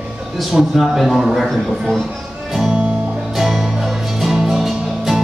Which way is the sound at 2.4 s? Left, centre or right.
Centre.